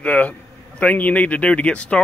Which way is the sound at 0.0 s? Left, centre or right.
Centre.